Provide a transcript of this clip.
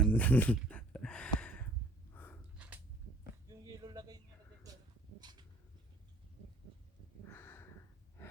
Yung yelo lagay niyo na dito.